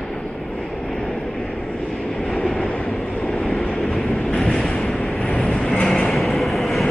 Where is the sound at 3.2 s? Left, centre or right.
Centre.